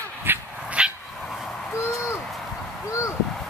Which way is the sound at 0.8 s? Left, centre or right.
Centre.